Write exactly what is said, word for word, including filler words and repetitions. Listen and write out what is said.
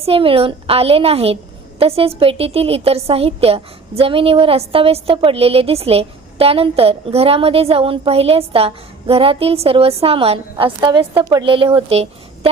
पैसे मिळून आले नाहीत. तसेच पेटीतील इतर साहित्य जमिनीवर अस्ताव्यस्त पडलेले दिसले. त्यानंतर घरामध्ये जाऊन पाहिले असता घरातील सर्व सामान अस्ताव्यस्त पडलेले होते. त्या.